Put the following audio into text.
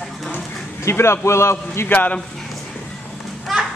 Keep it up, Willow. You got him.